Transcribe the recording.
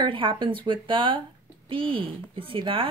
It happens with the B. You see that?